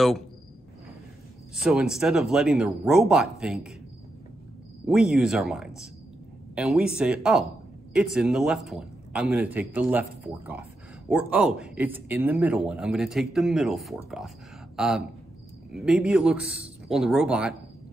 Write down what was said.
So instead of letting the robot think, we use our minds and we say, oh, it's in the left one. I'm going to take the left fork off. Or, oh, it's in the middle one. I'm going to take the middle fork off. Maybe it looks on the robot